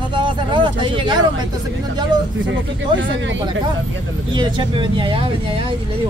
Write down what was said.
Estaba cerrado, hasta ahí llegaron, entonces vino el diablo, se lo quitó y se vino para acá. Y el Chepe venía allá y le dijo,